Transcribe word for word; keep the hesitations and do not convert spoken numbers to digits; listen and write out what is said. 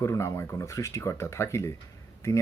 করুণাময় কোনো সৃষ্টিকর্তা থাকিলে তিনি।